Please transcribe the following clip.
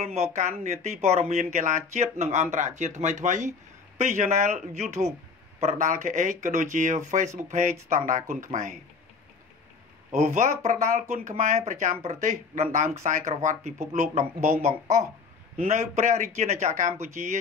មកកាន់នាទីព័ត៌មានកីឡាជាតិនិងអន្តរជាតិថ្មីថ្មីពី Channel YouTube ប្រដាល់ KH ក៏ដូចជា Facebook Page ស្តង់ដារគុនខ្មែរ។ Work ប្រដាល់គុនខ្មែរប្រចាំប្រទេសដណ្ដើមខ្សែក្រវ៉ាត់ពិភពលោកដំបូងបង្អស់នៅព្រះរាជាណាចក្រកម្ពុជា។